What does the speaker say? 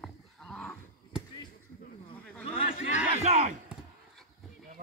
Uważaj!